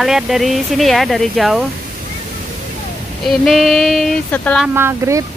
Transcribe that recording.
Lihat dari sini ya, dari jauh. Ini setelah maghrib.